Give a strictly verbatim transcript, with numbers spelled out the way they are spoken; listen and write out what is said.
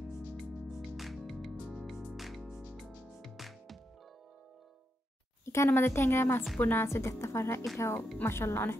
এখানে আমাদের ট্যাংরা মাছ বোনা আছে দেখতে পারা, এটাও মাশাআল্লাহ অনেক।